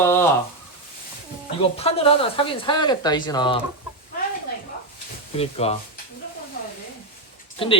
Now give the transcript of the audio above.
이거 판을 하나 사긴 사야겠다, 이진아. 사야 된다니까? 그니까. 무조건 사야 돼. 근데.